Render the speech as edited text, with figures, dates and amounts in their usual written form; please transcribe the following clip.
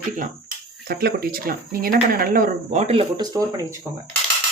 கொட்டிக்கலாம், தட்டில் கொட்டி வச்சுக்கலாம். நீங்கள் என்ன பண்ண, நல்ல ஒரு பாட்டிலில் போட்டு ஸ்டோர் பண்ணி வச்சுக்கோங்க.